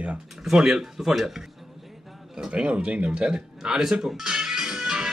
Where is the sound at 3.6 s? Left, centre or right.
Right.